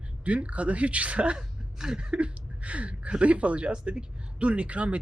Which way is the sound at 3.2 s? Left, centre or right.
Right.